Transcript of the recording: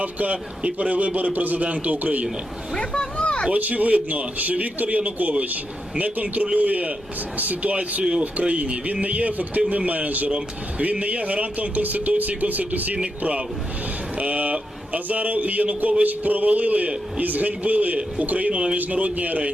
І перевибори президента України. Очевидно, що Віктор Янукович не контролює ситуацію в країні. Він не є ефективним менеджером, він не є гарантом Конституції, конституційних прав. Азаров і Янукович провалили і зганьбили Україну на міжнародній арені.